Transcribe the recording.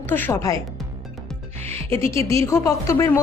সভায়। এদিকে দীর্ঘ বক্তব্যের।